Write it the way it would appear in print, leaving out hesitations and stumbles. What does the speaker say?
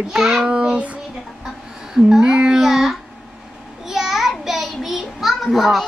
Girls' new Yeah, baby. Mama,